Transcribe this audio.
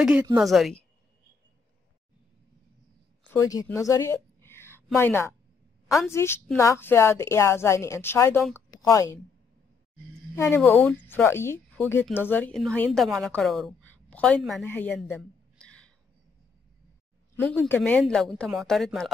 وجهة نظري، في وجهة نظري، meiner Ansicht nach werde er seine Entscheidung bereuen. يعني بقول في رأيي، في وجهة نظري، إنه هيندم على قراره. Bereuen معناها يندم. ممكن كمان لو أنت معترض مع.